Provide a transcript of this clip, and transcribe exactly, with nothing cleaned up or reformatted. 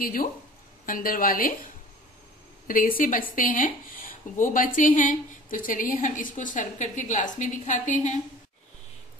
ये जो अंदर वाले रेसे बचते हैं वो बचे हैं। तो चलिए हम इसको सर्व करके ग्लास में दिखाते हैं।